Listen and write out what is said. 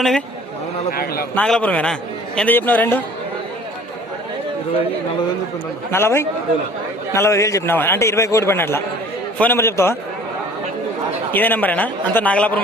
నాగలాపురమేనా? ఎంత చెప్పినావు రెండు? 40,000 చెప్పినావా? అంటే 20 కోటి పడినట్ల. ఫోన్ నెంబర్ చెప్తావా? ఇదే నెంబరేనా? అంతా నాగలాపురం.